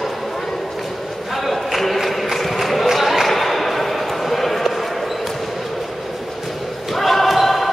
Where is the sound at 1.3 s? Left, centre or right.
Centre.